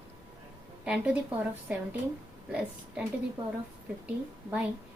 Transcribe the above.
10 to the power of 17 plus 10 to the power of 50 by